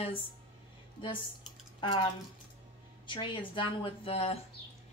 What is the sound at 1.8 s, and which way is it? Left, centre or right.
Speech, left.